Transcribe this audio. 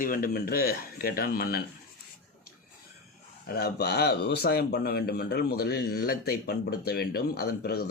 வேண்டும் என்று கேட்டான் மன்னன். அடாப்பா, விவசாயம் பண்ண வேண்டுமென்றால் முதலில் நிலத்தை பண்படுத்த வேண்டும். அதன் பிறகு.